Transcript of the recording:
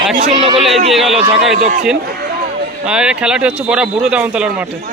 1-0 গোলে এগিয়ে গেল ঝাঁকারি দক্ষিণ। আর এই খেলাটি হচ্ছে বড় বুড়ো দেওয়ানতলার মাঠে।